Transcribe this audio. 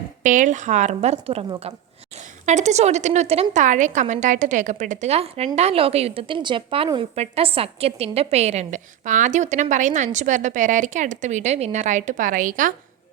Pearl Harbor തുറമുഖം. അടുത്ത ചോദ്യത്തിന്റെ ഉത്തരം താഴെ കമൻറ്റായിട്ട് രേഖപ്പെടുത്തുക. രണ്ടാം ലോക യുദ്ധത്തിൽ ജപ്പാൻ ഉൾപ്പെട്ട സഖ്യത്തിന്റെ പേരുണ്ട്. അപ്പോൾ ആദ്യ ഉത്തരം പറയുന്ന 5 പേരുടെ പേരായിരിക്കും അടുത്ത വീഡിയോ വിന്നറായിട്ട് പറയുക.